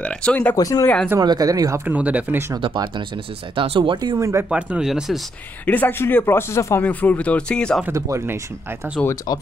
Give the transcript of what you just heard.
So ಇಂಥ ಕ್ವಶನ್ಗಳಿಗೆ answer ಮಾಡಬೇಕಾದ್ರೆ you have to know the definition of the parthenogenesis, ಆಯಿತಾ? So what you mean by parthenogenesis? It is actually a process of forming fruit without seeds after the pollination, ಆಯಿತಾ? So it's